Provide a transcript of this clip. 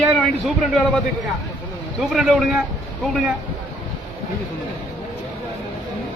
5000 வாங்கிட்டு சூப்பரண்ட் வேலை பார்த்துட்டு இருக்கான். சூப்பரண்டை விடுங்க, கூப்பிடுங்க.